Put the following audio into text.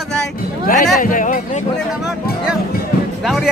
যায়। যায়, যায়, যায়, অ। যাওঁ দিয়া।